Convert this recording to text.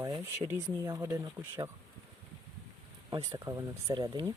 Ще різні ягоди на кущах. Ось така вона всередині.